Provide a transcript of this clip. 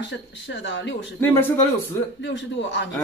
设到60度。那边设到60。 60度啊，你。